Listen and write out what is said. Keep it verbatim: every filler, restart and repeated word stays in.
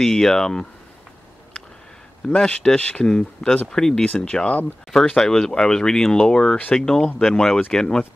The um, the mesh dish can does a pretty decent job. First, I was I was reading lower signal than what I was getting with.